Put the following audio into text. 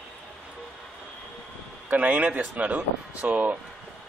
ఇంకా 9 తీస్తున్నాడు. సో.